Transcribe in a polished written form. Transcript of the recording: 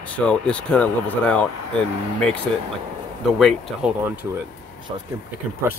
So this kind of levels it out and makes it like the weight to hold on to it. So it compresses.